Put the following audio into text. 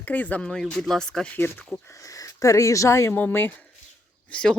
Закрий за мною, будь ласка, фіртку. Переїжджаємо ми всього.